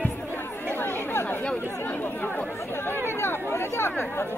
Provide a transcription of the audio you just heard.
Ia uite.